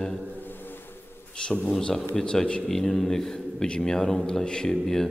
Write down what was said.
Sobą zachwycać innych, być miarą dla siebie.